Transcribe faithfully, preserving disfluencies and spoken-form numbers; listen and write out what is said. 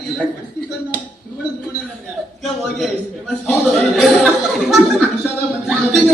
ಹೋಗಿ. ಹೌದು. ಪ್ರಸಾದ.